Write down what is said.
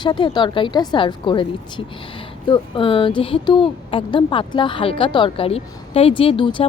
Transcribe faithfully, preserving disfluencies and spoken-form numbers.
সাথে তরকারিটা সার্ভ করে দিচ্ছি। তো যেহেতু একদম পাতলা হালকা তরকারি, তাই যে দু চামচ।